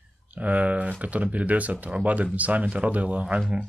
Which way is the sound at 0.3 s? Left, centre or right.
Right.